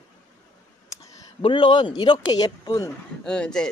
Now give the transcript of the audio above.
물론 이렇게 예쁜 이제.